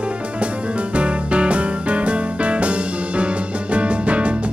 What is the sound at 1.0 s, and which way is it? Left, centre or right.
Music, right.